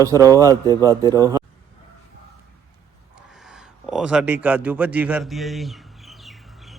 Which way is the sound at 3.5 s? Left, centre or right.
Centre.